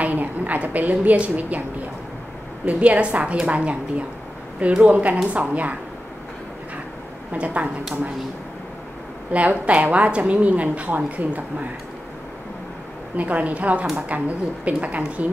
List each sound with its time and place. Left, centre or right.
0.0 s a woman's voice: right
2.6 s a woman's voice: right
7.3 s a woman's voice: right
9.3 s a woman's voice: right
13.1 s a woman's voice: right